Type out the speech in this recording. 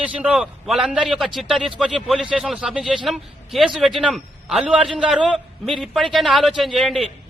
చేసిండ్రో వాళ్ళందరి యొక్క చిట్టా తీసుకొచ్చి పోలీస్ స్టేషన్ లో సబ్మిట్ చేసినాం, కేసు పెట్టినాం. అల్లు అర్జున్ గారు, మీరు ఇప్పటికైనా ఆలోచన చేయండి.